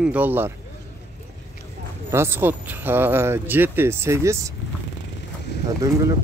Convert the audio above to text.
Доллар. Расход 7-8. Дөңгөлөк.